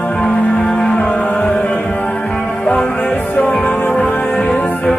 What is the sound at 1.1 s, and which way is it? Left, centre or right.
Music, left.